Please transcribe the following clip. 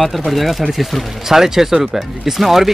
मात्र पड़ जाएगा 650 रुपये का। 650 रुपये। इसमें और भी।